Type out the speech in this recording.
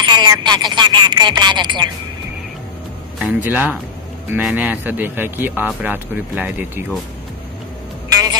लोग कहते हैं कि आप रात को रिप्लाई देती हो। एंजेला, मैंने ऐसा देखा है कि आप रात को रिप्लाई देती हो। एंजेला।